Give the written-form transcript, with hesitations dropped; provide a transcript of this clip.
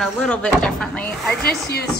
A little bit differently. I just used